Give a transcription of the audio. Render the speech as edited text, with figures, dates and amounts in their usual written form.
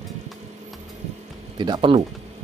Tidak perlu.